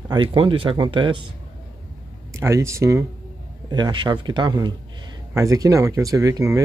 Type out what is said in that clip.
Aí quando isso acontece, aí sim é a chave que tá ruim. Mas aqui não, aqui você vê que no